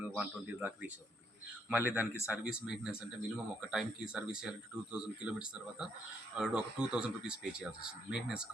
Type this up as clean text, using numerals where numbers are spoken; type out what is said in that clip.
120 దాకా రీచ్ అవుతుంది. మళ్ళీ దానికి సర్వీస్ మెయింటెనెన్స్ అంటే మినిమం ఒక టైంకి సర్వీస్ చేయాలంటే 2000 కిలోమీటర్స్ తర్వాత ఒక ₹2000 పే చేయాల్సి వస్తుంది మెయింటెనెన్స్.